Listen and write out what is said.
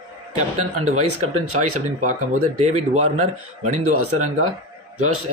Captain and vice captain choice அப்படின்னு பார்க்கும்போது David Warner, Wanindu Hasaranga, Josh.